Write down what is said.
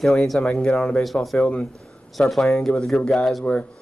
Anytime I can get on a baseball field and start playing, get with a group of guys where